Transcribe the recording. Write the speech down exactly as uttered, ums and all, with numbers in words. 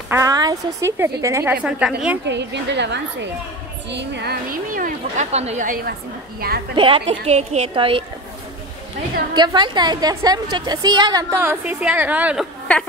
Ah, eso sí, fíjate, sí, tenés razón también. Tenemos que ir viendo el avance. Sí, a mí me iba a enfocar cuando yo iba así maquillar. Espérate, es que, que todavía... ¿Qué falta de hacer, muchachos? Sí, hagan todo, sí, sí, háganlo, háganlo.